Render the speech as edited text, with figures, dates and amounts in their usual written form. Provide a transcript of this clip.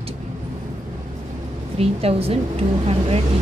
3200.